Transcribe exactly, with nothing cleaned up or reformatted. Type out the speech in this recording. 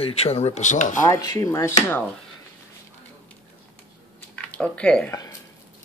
You're trying to rip us off. I cheat myself. Okay.